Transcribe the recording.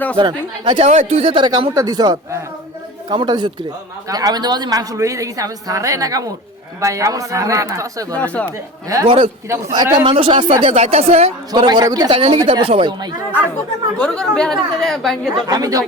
দাঁড়ান। আচ্ছা, ওই তুই যে তার কামড়টা দিছ, কামড়টা দিছ কি রে? আমি তো ভাবছি মাংস লইয়ে দেখিছি, আমি সারে না কামড় ভাই, আমার সারে না। ঘরে একটা মানুষ রাস্তা দিয়ে যাইতাছে, তোর ঘরের ভিতরে টাইনা নাকি তারপর সবাই। আমি তো।